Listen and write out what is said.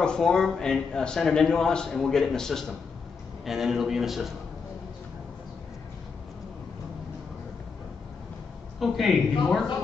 A form and send it in to us, and we'll get it in the system. And then it'll be in the system. Okay, any more?